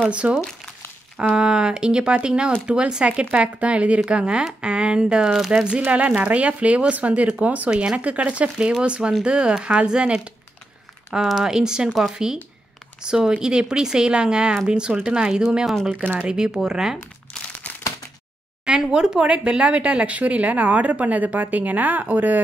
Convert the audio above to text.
Also இங்கே பார்த்தீங்கன்னா ஒரு 12 சாக்கெட் பேக் தான் எழுதியிருக்காங்க. அண்ட் பெவ்ஸிலால நிறையா ஃப்ளேவர்ஸ் வந்து இருக்கும். ஸோ எனக்கு கிடச்ச ஃப்ளேவர்ஸ் வந்து ஹால்சனெட் instant coffee. So இது எப்படி செய்யலாங்க அப்படின்னு சொல்லிட்டு நான் இதுவுமே உங்களுக்கு நான் ரிவ்யூ போடுறேன். அண்ட் ஒரு ப்ராடக்ட் பெல்லாவிட்டா லக்ஸுரியில் நான் ஆர்டர் பண்ணது பார்த்தீங்கன்னா ஒரு